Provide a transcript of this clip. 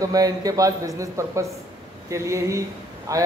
तो मैं इनके पास बिजनेस पर्पस के लिए ही आया।